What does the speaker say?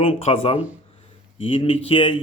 Kazan 22'ye.